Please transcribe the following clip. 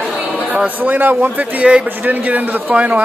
Selena, 158, but you didn't get into the final.